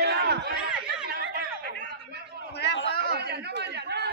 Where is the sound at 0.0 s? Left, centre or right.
Right.